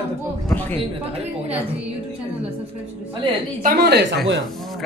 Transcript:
པ་ཀྲིང་ལ་ཅི་ཡུ་ཊུབ་ཆེ་ནལ་ལ་སབ་སི་ཀ་རའིབ་བྱེད་རོགས། ཨ་ལེ་ཏ་མང་རེད་བཟང་པོ་ཡང་།